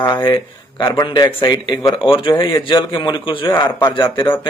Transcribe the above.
है, carbon dioxide एक बार और जो है ये जल के मॉलिक्यूल्स जो है आर पार जाते रहते।